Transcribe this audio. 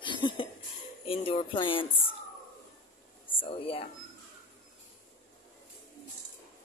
Indoor plants. So yeah.